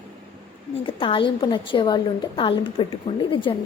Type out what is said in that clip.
ఇంకా తాలింపు నచ్చే వాళ్ళు ఉంటే తాలింపు పెట్టుకోండి. ఇది జనరల్.